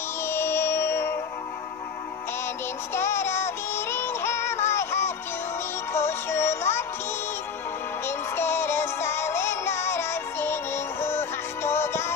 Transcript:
Year. And instead of eating ham, I have to eat kosher latkes. Instead of Silent Night, I'm singing Hu.